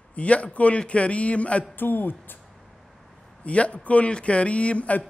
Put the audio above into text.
يأكل كريم التوت. يأكل كريم.